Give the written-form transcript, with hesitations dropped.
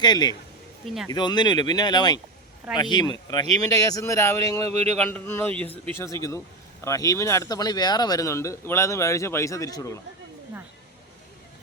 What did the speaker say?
ഇല്ലേ? പിന്നെ ഇതൊന്നിനുമില്ല. പിന്നെ ലവൻ റഹീമിന്റെ കേസ് ഇന്ന് രാവിലെ നിങ്ങൾ വീഡിയോ കണ്ടിട്ടുണ്ടെന്ന് വിശ്വസിക്കുന്നു. റഹീമിന് അടുത്ത പണി വേറെ വരുന്നുണ്ട്. ഇവിടെ നിന്ന് മേടിച്ച പൈസ തിരിച്ചു കൊടുക്കണം. ആ.